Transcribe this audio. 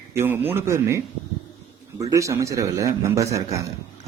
இவங்க 3 பேருமே பிரிட்டிஷ் அமைச்சரவையில் மெம்பர்ஸாக இருக்காங்க.